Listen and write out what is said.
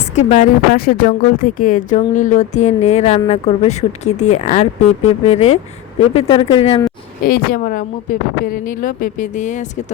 আজকে বাড়ির পাশে জঙ্গল থেকে জংলি লতি এনে রান্না করবে শুটকি দিয়ে আর পেঁপে পেরে পেঁপে তরকারি রান্না। এই যে আমার আম্মু পেঁপে পেরে নিল, পেঁপে দিয়ে আজকে।